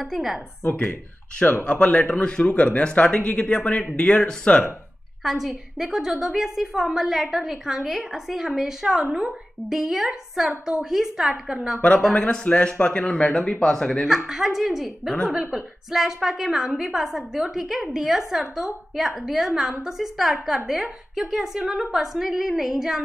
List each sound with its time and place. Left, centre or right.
0.0 s a woman's voice: centre
0.7 s speech: left
1.8 s speech: left
5.2 s a woman's voice: centre
12.1 s speech: left
14.0 s a woman's voice: centre